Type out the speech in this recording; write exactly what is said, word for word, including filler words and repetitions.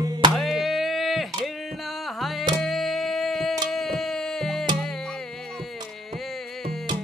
हाय हिरणा हाय।